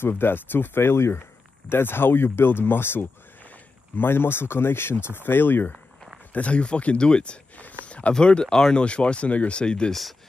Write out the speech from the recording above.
With that, to failure. That's how you build muscle. Mind-muscle connection to failure. That's how you fucking do it. I've heard Arnold Schwarzenegger say this.